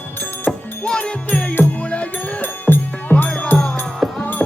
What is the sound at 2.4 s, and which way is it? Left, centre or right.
Music, left.